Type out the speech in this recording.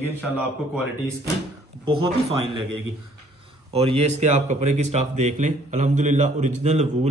इंशाल्लाह आपको क्वालिटी इसकी बहुत ही फाइन लगेगी। और ये इसके आप कपड़े की स्टफ देख लें, अल्हम्दुलिल्लाह ओरिजिनल वूल।